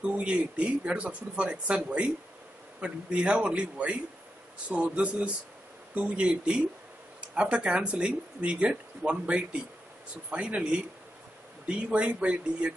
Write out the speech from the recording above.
2at. We have to substitute for x and y, but we have only y. So this is 2at. After cancelling, we get 1 by t. So finally, dy by dx.